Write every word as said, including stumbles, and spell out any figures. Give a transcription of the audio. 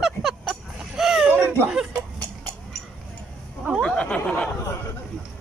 Solid glass.